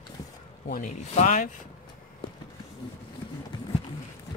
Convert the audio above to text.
185.